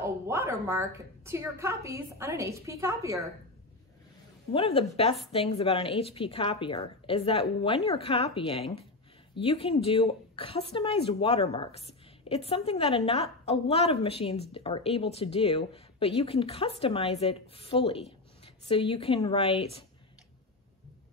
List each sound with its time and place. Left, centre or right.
0.0 s a woman's voice: centre
4.5 s a woman's voice: left